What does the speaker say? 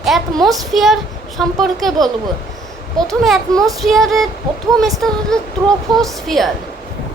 Atmosphere সম্পর্কে বলবো। প্রথমে অ্যাটমসফিয়ারের প্রথম স্তর হলো ট্রপোস্ফিয়ার।